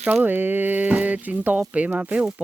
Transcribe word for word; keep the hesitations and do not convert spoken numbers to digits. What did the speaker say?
Cháu ấy chín to bể mà bé.